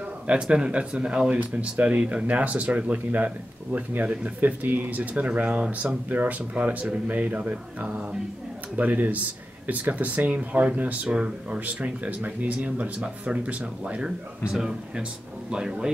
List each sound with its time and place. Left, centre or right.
0.3 s speech: centre
14.0 s speech: centre